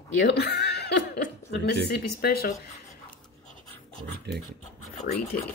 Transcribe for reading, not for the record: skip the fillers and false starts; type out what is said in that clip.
Yep. The Mississippi special. Free ticket. Free ticket.